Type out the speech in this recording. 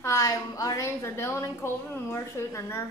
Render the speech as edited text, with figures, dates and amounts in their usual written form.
Hi, our names are Dylan and Colton, and we're shooting a Nerf.